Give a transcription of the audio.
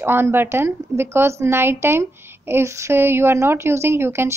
On button, because night time if you are not using, you can